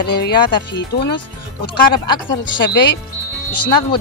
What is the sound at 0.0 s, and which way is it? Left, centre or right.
Speech, left.